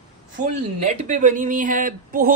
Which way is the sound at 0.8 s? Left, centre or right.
Right.